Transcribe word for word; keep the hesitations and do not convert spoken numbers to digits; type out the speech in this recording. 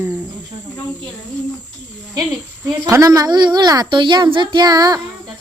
Họ nó mà ư ư là tôi gian rất thia.